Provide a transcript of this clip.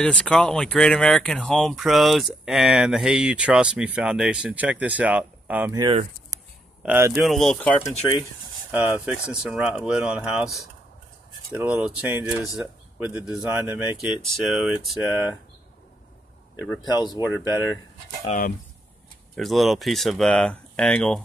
It is Carlton with Great American Home Pros and the Hey You Trust Me Foundation. Check this out. I'm here doing a little carpentry, fixing some rotten wood on the house. Did a little changes with the design to make it so it repels water better. There's a little piece of angle.